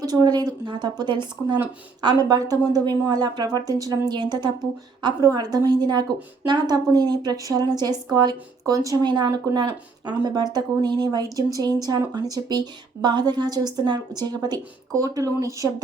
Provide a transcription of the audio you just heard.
చూడలేదు. నా తప్పు తెలుసుకున్నాను. ఆమె భర్త ముందు మేము అలా ప్రవర్తించడం ఎంత తప్పు అప్పుడు అర్థమైంది నాకు. నా తప్పు నేనే ప్రక్షాళన చేసుకోవాలి కొంచెమైనా అనుకున్నాను. ఆమె భర్తకు నేనే వైద్యం చేయించాను అని చెప్పి బాధగా చూస్తున్నారు జగపతి. కోర్టులో నిశ్శబ్దం.